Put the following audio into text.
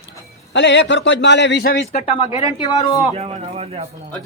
એટલે એક હરખો જ માલે, 20 20 કટ્ટામાં ગેરંટી વાળો.